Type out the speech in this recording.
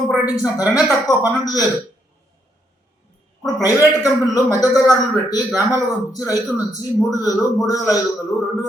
ప్రకటించిన ధరనే తక్కువ 12,000. ఇప్పుడు ప్రైవేట్ కంపెనీలు మధ్య దళారులు పెట్టి గ్రామాలకు పంపించి రైతుల నుంచి 3,000, 3,500, 2.